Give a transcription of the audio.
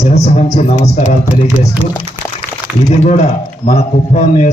శిరస్సు వంచి నమస్కారాలు తెలియజేస్తూ, ఇది కూడా మన కుప్పం.